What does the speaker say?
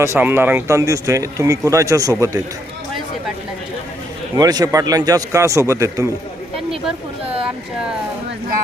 सामना रंगताना दिसतोय, तुम्ही कुणाच्या सोबत आहेत? वळसे पाटलांच्या. वळसे पाटलांच्याच का सोबत आहेत तुम्ही? त्यांनी भरपूर आमच्या.